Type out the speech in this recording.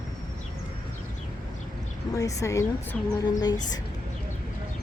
Mayıs ayının sonlarındayız.